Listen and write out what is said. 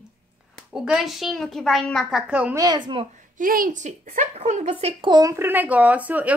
O ganchinho que vai em macacão mesmo. Gente, sabe quando você compra o negócio? Eu